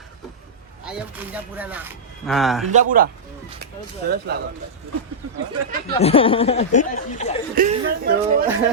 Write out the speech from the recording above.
આઈ એમ પુંજાપુરાના. હા. પુંજાપુરા સરસ લાગે. તો.